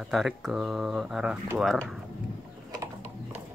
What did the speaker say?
Tarik ke arah keluar.